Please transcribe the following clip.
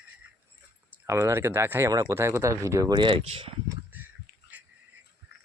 আপনাদেরকে দেখাই আমরা কোথায় কোথায় ভিডিও করি আর কি।